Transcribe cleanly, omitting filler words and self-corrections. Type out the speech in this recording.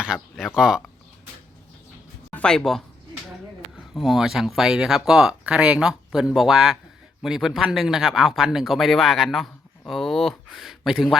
ครับ แล้วก็ ไฟบ่ อ๋อช่างไฟเลยครับ ก็ค่าแรงเนาะเพิ่นบอกว่ามื้อนี้เพิ่น1,100นะครับเอา1,100ก็ไม่ได้ว่ากันเนาะโอ้ไม่ถึงวัน